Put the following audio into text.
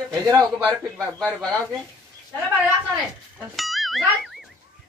भेज रहा, ओके बाहर, बाहर भगाओ के। चलो बाहर, सारे। निकल।